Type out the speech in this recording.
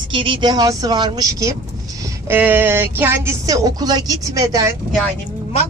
Askeri dehası varmış ki kendisi okula gitmeden, yani.